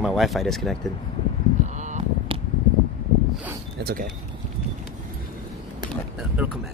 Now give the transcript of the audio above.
My Wi-Fi disconnected. It's okay. It'll come back.